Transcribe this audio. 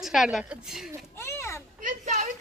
Çıxardaq.